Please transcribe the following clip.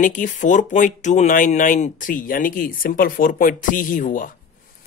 यानी कि 4.2993, यानी कि सिंपल 4.3 ही हुआ।